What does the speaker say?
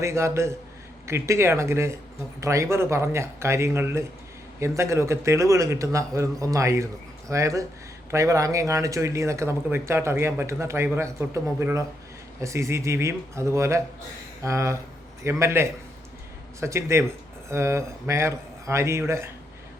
Card കിട്ടുകയാണെങ്കിൽ driver പറഞ്ഞ കാര്യങ്ങളിൽ എന്തെങ്കിലുമൊക്കെ തെളിവുകൾ കിട്ടുന്ന ഒന്നായിരുന്നു. അതായത് ഡ്രൈവർ ആംഗ്യം കാണിച്ചോ ഇല്ലേ എന്നൊക്കെ നമുക്ക് വ്യക്തമായിട്ട് അറിയാൻ പറ്റുന്ന ഡ്രൈവറെ തൊട്ട് മുമ്പിലുള്ള CCTVയും അതുപോലെ MLA Sachin Dev, mayor ആര്യയുടെ.